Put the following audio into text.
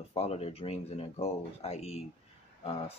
Follow their dreams and their goals, i.e.,